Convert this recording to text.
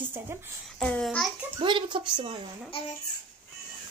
İstedim. Böyle bir kapısı var yani. Evet.